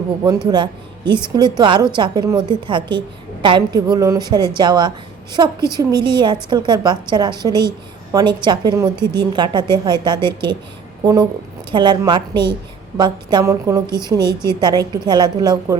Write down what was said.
বন্ধুরা, স্কুলে তো আরও চাপের মধ্যে থাকে, টাইম টেবিল অনুসারে যাওয়া, সব কিছু মিলিয়ে আজকালকার বাচ্চারা আসলেই অনেক চাপের মধ্যে দিন কাটাতে হয় তাদেরকে। কোনো খেলার মাঠ নেই বা তেমন কোনো কিছু নেই যে তারা একটু খেলাধুলাও করবে।